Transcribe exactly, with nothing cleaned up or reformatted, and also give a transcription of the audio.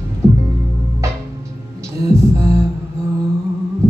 And if I